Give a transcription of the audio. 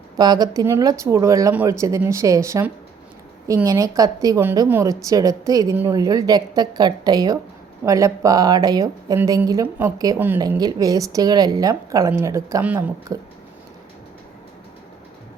പാകത്തിനുള്ള ചൂടുവെള്ളം ഒഴിച്ചതിന് ശേഷം ഇങ്ങനെ കത്തി കൊണ്ട് മുറിച്ചെടുത്ത് ഇതിൻ്റെ ഉള്ളിൽ രക്തക്കട്ടയോ വല്ല പാടയോ എന്തെങ്കിലും ഒക്കെ ഉണ്ടെങ്കിൽ വേസ്റ്റുകളെല്ലാം കളഞ്ഞെടുക്കാം നമുക്ക്.